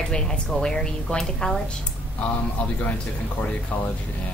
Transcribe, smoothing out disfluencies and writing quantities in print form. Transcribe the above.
Graduated high school, where are you going to college? I'll be going to Concordia College.